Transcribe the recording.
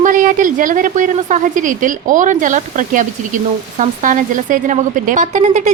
മലയാറ്റിൽ ജലനിരപ്പ് ഉയരുന്ന സാഹചര്യത്തിൽ ഓറഞ്ച് അലർട്ട് പ്രഖ്യാപിച്ചിരിക്കുന്നു. സംസ്ഥാന ജലസേചന വകുപ്പിന്റെ പത്തനംതിട്ട